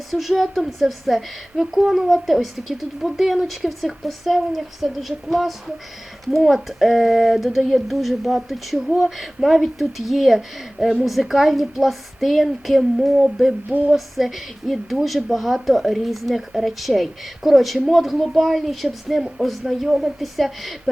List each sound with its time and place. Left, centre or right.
0.1 s speech: centre
1.5 s a sound: right
1.9 s speech: centre